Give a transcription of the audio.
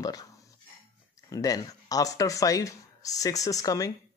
Then after 5, 6 is coming.